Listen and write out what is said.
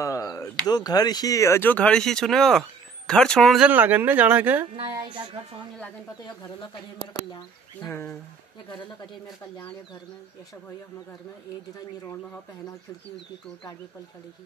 जो घर ही छुनो घर छोड़न जन लागन ने जाना के ना आई घर छोड़ने लागन पता ये घर ला करे मेरा कल्याण। ये घर ला करे मेरा कल्याण। ये घर में ये सब है हम घर में एक दिन निरोण में हो पहना खिड़की उड़की टूट टाट पल खड़ी।